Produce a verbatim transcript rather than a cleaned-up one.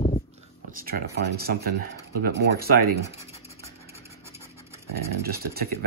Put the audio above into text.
Let's try to find something a little bit more exciting. And just a ticket.